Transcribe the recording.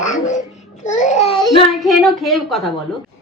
না, খেয়ে নাও, খেয়ে কথা বলো।